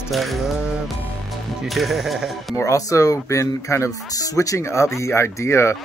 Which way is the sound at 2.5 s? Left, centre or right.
Left.